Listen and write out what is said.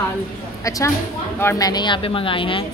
अच्छा, और मैंने यहाँ पे मंगाए हैं।